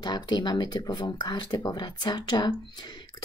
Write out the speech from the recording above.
Tak, tutaj mamy typową kartę powracacza.